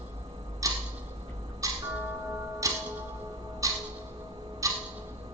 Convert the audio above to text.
(no speech)